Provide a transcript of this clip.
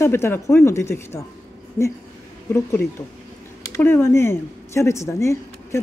食べたらこういうの出てきた。ね。ブロッコリーと。これはね、キャベツだね。キャ